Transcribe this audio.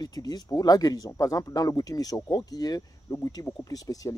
Utilise pour la guérison. Par exemple, dans le bouti Misoko, qui est le bouti beaucoup plus spécialisé.